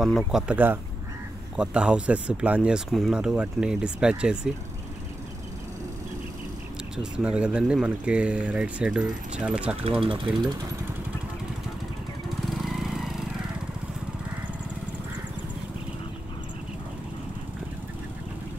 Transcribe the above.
కొత్తగా కొత్త houses plan చేసుకుంటున్నారు. వాటిని డిస్పాచ్ చేసి చూస్తున్నారు కదండి. మనకి రైట్ సైడ్ చాలా చక్కగా ఉంది ఒక ఇల్లు.